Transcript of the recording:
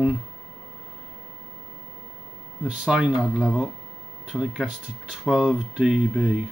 The SINAD level till it gets to 12 dB.